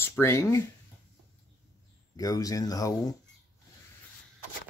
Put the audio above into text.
Spring goes in the hole.